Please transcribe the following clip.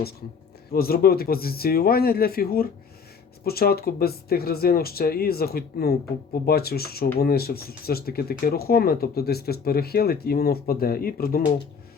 Воском. Зробив таке позиціювання для фігур спочатку без тих резинок ще, і ну, побачив, що вони ще все ж таки таке рухоме, тобто десь хтось перехилить і воно впаде. І придумав.